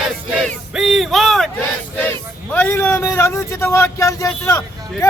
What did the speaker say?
We want మహిళల మీద అనుచిత వ్యాఖ్యలు చేసిన.